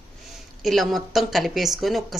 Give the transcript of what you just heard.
ఇలా మొత్తం కలిపేసుకొని ఒక్క